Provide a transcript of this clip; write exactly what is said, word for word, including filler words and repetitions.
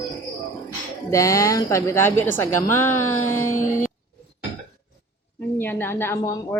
Then tabi-tabi ra sa gamay. Anya na ana mo ang.